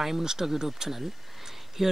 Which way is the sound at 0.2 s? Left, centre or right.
Centre.